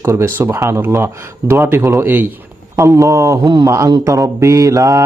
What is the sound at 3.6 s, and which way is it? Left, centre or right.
Mantra, right.